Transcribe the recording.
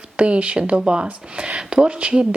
В тиші до вас. Творчі.